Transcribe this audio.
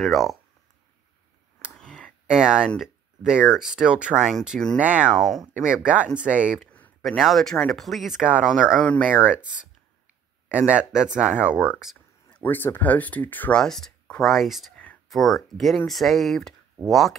It all. And they're still trying to now, they may have gotten saved, but now they're trying to please God on their own merits. And that's not how it works. We're supposed to trust Christ for getting saved, walking.